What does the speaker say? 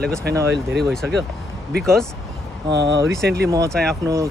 हालेको छैन, अहिले धेरै भइसक्यो। Because recently म चाहिँ आफ्नो।